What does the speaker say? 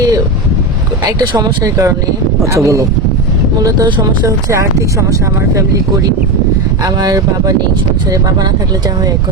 একটা সমস্যার কারণে। আচ্ছা, বলো। মূলত সমস্যা হচ্ছে আর্থিক সমস্যা। আমার ফ্যামিলি গরিব, আমার বাবা নেই সংসারে, বাবা না থাকলে যা হয় এক।